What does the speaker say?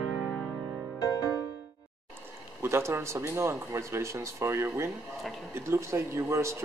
Good afternoon, Sabino, and congratulations for your win. Thank you. It looks like you were